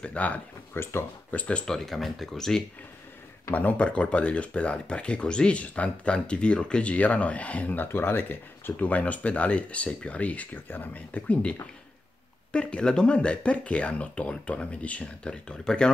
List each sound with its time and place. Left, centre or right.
0.0 s speech: left
0.8 s speech: left
1.3 s speech: left
1.7 s speech: centre
3.5 s speech: left
7.7 s speech: left
12.5 s speech: centre